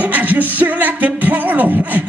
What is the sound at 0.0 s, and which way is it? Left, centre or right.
Music, right.